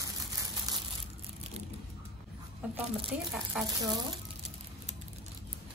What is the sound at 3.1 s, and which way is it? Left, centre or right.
Speech, centre.